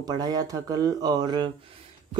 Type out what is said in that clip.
पढ़ाया था कल और।